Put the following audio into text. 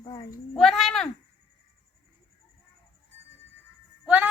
कोण आहे मग? कोण?